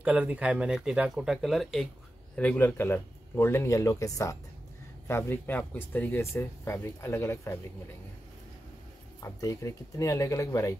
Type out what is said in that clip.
Colour दिखाया मैंने, terracotta colour, एक regular colour golden yellow के साथ। फैब्रिक में आपको इस तरीके से फैब्रिक, अलग अलग फैब्रिक मिलेंगे। आप देख रहे हैं कितने अलग अलग वैरायटी।